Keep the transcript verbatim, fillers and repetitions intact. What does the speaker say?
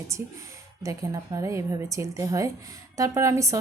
দেখেন আপনারা, এভাবে চেলতে হয়। তারপর আমি।